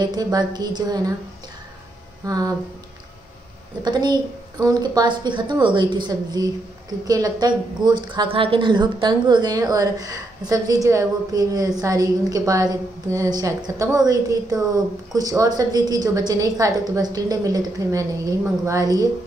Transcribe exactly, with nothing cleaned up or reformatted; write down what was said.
थे। बाकी जो है ना, हाँ पता नहीं उनके पास भी ख़त्म हो गई थी सब्ज़ी, क्योंकि लगता है गोश्त खा खा के ना लोग तंग हो गए हैं और सब्ज़ी जो है वो फिर सारी उनके पास शायद ख़त्म हो गई थी। तो कुछ और सब्ज़ी थी जो बच्चे नहीं खाते, तो बस टिंडे मिले तो फिर मैंने यही मंगवा लिए।